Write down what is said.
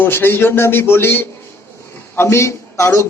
তো সেই জন্য আমি বলি, আমি তারক।